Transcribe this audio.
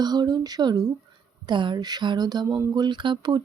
উদাহরণস্বরূপ তার সারদামঙ্গল কাব্যটি।